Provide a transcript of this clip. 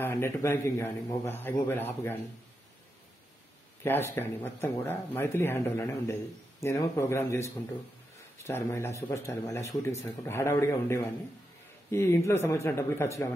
Net banking కానీ, ఐమొబైల్ app కానీ, cash కానీ మొత్తం కూడా మైథిలి హ్యాండ్ ఓవర్లోనే ఉండేది. నేనేమో ప్రోగ్రామ్ చేసుకుంటూ స్టార్ మహిళ, సూపర్ స్టార్ మహిళ షూటింగ్స్ అనుకుంటూ హడావుడిగా ఉండేవాడిని. ఈ ఇంట్లో సంబంధించిన డబ్బులు ఖర్చులు.